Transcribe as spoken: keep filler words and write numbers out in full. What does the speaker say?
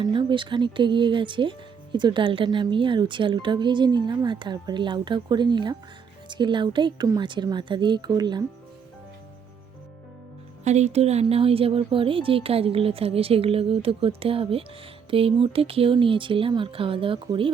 রান্নাও বেশ খানিকটা এগিয়ে গেছে। এই তো ডালটা নামিয়ে আর উচ্ছে আলুটাও ভেজে নিলাম, আর তারপরে লাউটাও করে নিলাম। আজকে লাউটা একটু মাছের মাথা দিয়েই করলাম। আর এই তো রান্না হয়ে যাওয়ার পরে যে কাজগুলো থাকে সেগুলোকেও তো করতে হবে। তো এই মুহূর্তে খেয়েও নিয়েছিলাম, আর খাওয়া দাওয়া করেই।